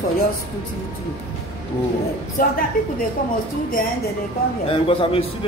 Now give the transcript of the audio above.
For just put you through. Oh. So that people dey come or student, they dey come here. Because I'm a student.